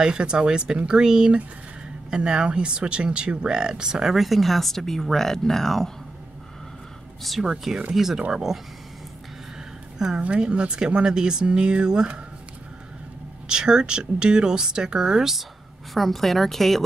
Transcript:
Life, it's always been green, and now he's switching to red. So everything has to be red now. Super cute. He's adorable. All right, and let's get one of these new Church Doodle stickers from PlannerKate.